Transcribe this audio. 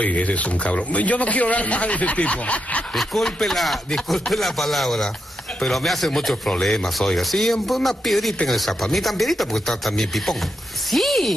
Oiga, ese es un cabrón. Yo no quiero hablar más de ese tipo. Disculpe la palabra, pero me hace muchos problemas, oiga. Sí, una piedrita en el zapato. Ni tan piedrita porque está también pipón. Sí.